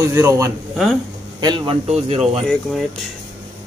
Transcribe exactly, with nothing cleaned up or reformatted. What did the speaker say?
Zero one. हाँ? L one two zero one. एक minute.